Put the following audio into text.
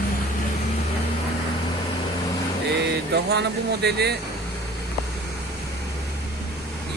Dahua'nın bu modeli.